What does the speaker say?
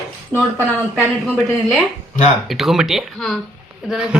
ನೋಡಪ್ಪ, ನಾನು ಒಂದು ಪ್ಯಾನ್ ಇಟ್ಕೊಂಡ್ಬಿಟ್ಟೇನಿ ಇಲ್ಲಿ. ಇಟ್ಕೊಂಬಿಟ್ಟಿ. ಹಾಂ, ಇದನ್ನ.